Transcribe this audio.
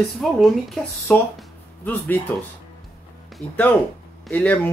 Esse volume que é só dos Beatles. Então, ele é